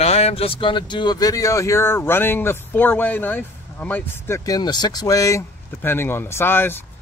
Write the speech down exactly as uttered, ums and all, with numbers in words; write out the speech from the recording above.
I am just gonna do a video here running the four-way knife. I might stick in the six-way depending on the size.